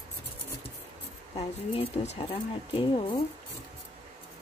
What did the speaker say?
나중에 또 자랑할게요.